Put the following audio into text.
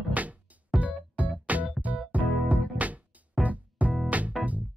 (no speech)